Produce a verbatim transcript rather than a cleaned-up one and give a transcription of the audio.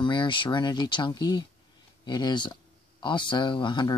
Premier Serenity Chunky. It is also a hundred.